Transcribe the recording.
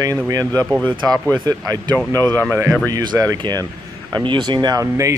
That we ended up over the top with it. I don't know that I'm going to ever use that again. I'm using now.